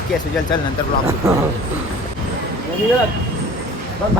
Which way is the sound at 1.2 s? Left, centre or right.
Centre.